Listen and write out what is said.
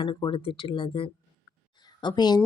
കൊടുത്തിട്ടുള്ളത്. അപ്പോൾ.